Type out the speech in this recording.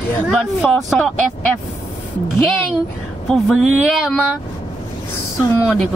But fò son FF gang pou vrèman sou monde.